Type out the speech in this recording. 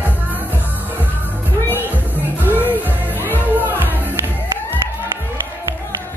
3, 2, and 1.